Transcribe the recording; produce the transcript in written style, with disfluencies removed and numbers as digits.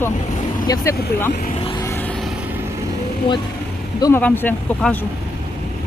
Я все купила. От, дома вам вже покажу.